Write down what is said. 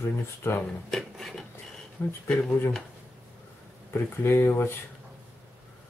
Уже не вставлю. Ну, теперь будем приклеивать.